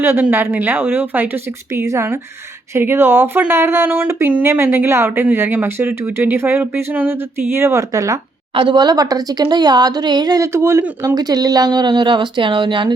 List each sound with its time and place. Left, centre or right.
0.0 s a woman's voice: right
8.5 s speech: right
10.4 s speech: right
11.0 s speech: right